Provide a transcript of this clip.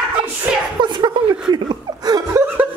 Shit! What's wrong with you?